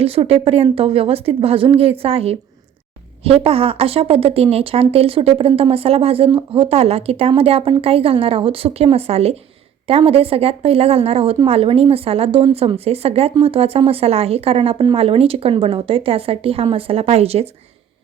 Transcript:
सुटेपर्यंत व्यवस्थित भाजून घ्यायचं आहे. हे पहा, अशा पद्धतीने छान तेल सुटेपर्यंत मसाला भाजून होत आला की त्यामध्ये आपण काही घालणार आहोत सुके मसाले. त्यामध्ये सगळ्यात पहिला घालणार आहोत मालवणी मसाला 2 चमचे. सगळ्यात महत्त्वाचा मसाला आहे, कारण आपण मालवणी चिकन बनवतोय, त्यासाठी हा मसाला पाहिजेच.